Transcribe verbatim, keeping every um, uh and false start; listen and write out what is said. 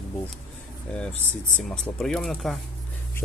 Був е, в сітці маслоприйомника.